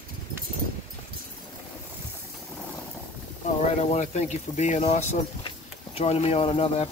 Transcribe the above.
All right, I want to thank you for being awesome, joining me on another episode.